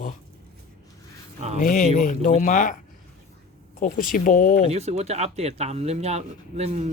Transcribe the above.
นี่นี่โนมะ โคคุชิโบ อันนี้รู้สึกว่าจะอัปเดตตามเล่มยาเล่ม